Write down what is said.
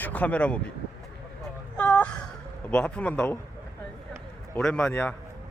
카메라 무비. 뭐 하품한다고? 오랜만이야.